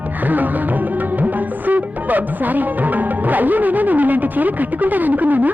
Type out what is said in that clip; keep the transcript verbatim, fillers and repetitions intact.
Super sorry. కళ్యాణైనా నేను ఇలాంటి చీర కట్టుకుంటాను అనుకున్నానా?